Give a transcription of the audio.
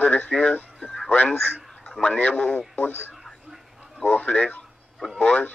To the field with friends, my neighborhoods, go play football.